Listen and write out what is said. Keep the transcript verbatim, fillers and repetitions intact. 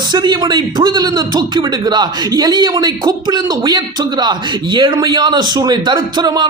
சிறியவனை புழுதிலிருந்து தூக்கி விடுகிறார், எளியவனை குப்பையிலிருந்து உயர்த்துகிறார். ஏழ்மையான சூழ்நிலை, தரித்திரமான.